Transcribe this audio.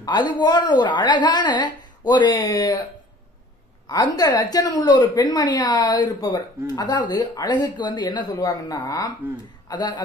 அது போன்ற ஒரு அழகான ஒரு அந்த லட்சணம் உள்ள ஒரு பெண்மணியா இருப்பவர். அதாவது அழகுக்கு வந்து என்ன சொல்லுவாங்கன்னா, அதான்.